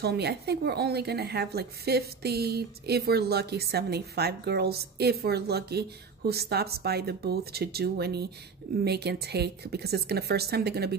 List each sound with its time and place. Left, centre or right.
0.0 s a woman's voice: right